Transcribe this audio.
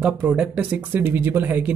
का प्रोडक्ट 6 से डिविजिबल है कि।